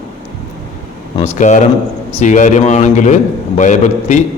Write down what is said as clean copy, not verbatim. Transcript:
നമസ്കാരം സ്വീകാര്യമാണെങ്കിൽ ഭയഭക്തി.